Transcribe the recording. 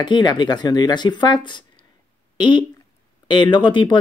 Aquí la aplicación de Jurassic Facts y el logotipo.